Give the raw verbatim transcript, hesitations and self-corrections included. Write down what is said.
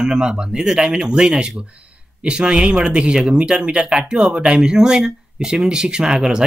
भनेर भन्दै त डाइमेन्सन हुँदैन यसको। यसमा यहीँबाट देखिसक्यो, मिटर मिटर काट्यो, अब डाइमेन्सन हुँदैन। यो सेभेन्टी सिक्समा आएको रहेछ।